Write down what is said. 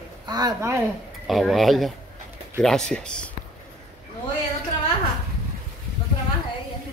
Ah, vaya. Ah, vaya. Gracias. No, ella no trabaja. No trabaja ella.